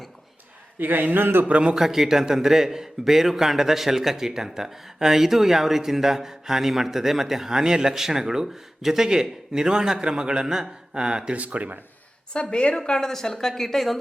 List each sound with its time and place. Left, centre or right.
0.8 s a man's voice: right
1.5 s speech: right
1.7 s speech: centre
10.4 s speech: centre
10.9 s speech: centre
11.3 s speech: right
12.3 s a woman's voice: left; by 14.0 s centre